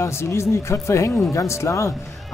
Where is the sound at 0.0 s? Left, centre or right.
Left.